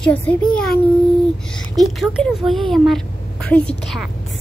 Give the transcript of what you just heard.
Yo soy Vianney y creo que los voy a llamar Crazy Cats.